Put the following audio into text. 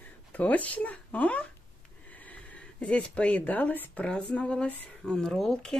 Точно? А? Здесь поедалось, праздновалось. Он роллки.